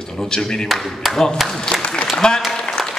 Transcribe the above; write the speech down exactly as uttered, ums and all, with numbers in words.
Non c'è il minimo dubbio, no? Ma